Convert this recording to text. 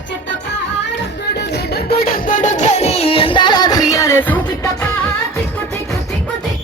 గుడుగుడుగుడుగుడుగని అందాల దుర్యారే చూపిత్తప్ప చిక్కు చిక్కు చిక్కు చిక్కు.